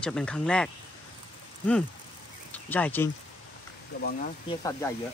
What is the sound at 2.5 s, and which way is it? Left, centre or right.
Speech, centre.